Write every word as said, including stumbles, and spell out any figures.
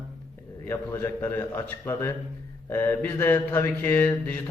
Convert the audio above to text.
e, yapılacakları açıkladı. E, biz de tabii ki dijital